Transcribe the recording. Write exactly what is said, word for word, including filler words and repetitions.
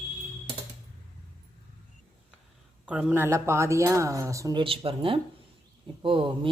குழம்பு நல்லா பாதியாக சுண்டிடுச்சு பாருங்கள். இப்போது.